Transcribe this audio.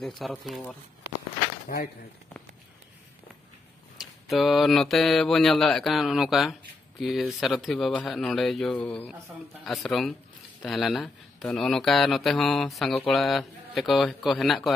ᱥᱟᱨᱚᱛᱷᱤ ᱵᱟᱵᱟ᱾ ᱛᱚ ᱱᱚᱛᱮ ᱵᱚᱱ ᱧᱮᱞ ᱫᱟᱲᱮᱭᱟᱜ ᱠᱟᱱᱟ ᱱᱚᱜᱼᱚ ᱱᱚᱝᱠᱟ ᱠᱤ ᱥᱟᱨᱚᱛᱷᱤ ᱵᱟᱵᱟ ᱦᱟᱜ ᱱᱚᱰᱮ ᱡᱚ ᱟᱥᱨᱚᱢ ᱛᱟᱦᱮᱸ ᱞᱮᱱᱟ᱾ ᱛᱚ ᱱᱚᱜᱼᱚ ᱱᱚᱝᱠᱟ ᱱᱚᱛᱮ ᱦᱚᱸ ᱥᱟᱸᱜᱚ ᱠᱚᱲᱟ ᱛᱮᱠᱚ ᱠᱚ ᱦᱮᱱᱟᱜ ᱠᱚᱣᱟ᱾